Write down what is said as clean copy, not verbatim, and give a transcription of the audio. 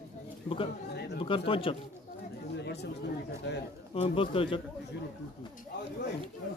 بہٕ کَرٕ توتہِ چیک۔ بہٕ حظ کَرٕ چیک۔